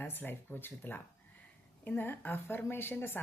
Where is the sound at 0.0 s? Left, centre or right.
Left.